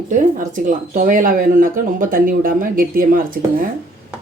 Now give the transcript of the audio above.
விட்டு அரைச்சிக்கலாம். துவையலாக வேணும்னாக்கா ரொம்ப தண்ணி விடாமல் கெட்டியமாக அரைச்சிக்கோங்க.